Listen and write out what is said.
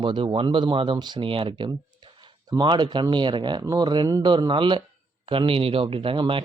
9 மாதம் சினையாக இருக்குது. மாடு கண்ணு ஏறுங்க. இன்னும் 2 ஒரு நாளில் கண்ணு ஈனிடும் அப்படின்றாங்க.